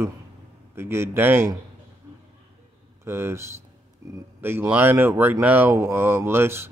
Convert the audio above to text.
To get Dame, because they line up right now, unless.